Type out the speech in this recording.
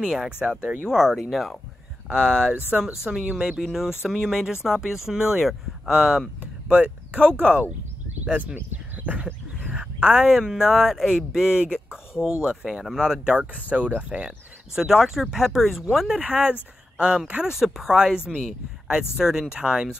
Maniacs out there, you already know. Some of you may be new, some of you may just not be as familiar. But Coco, that's me. I am not a big cola fan. I'm not a dark soda fan. So Dr. Pepper is one that has kind of surprised me at certain times.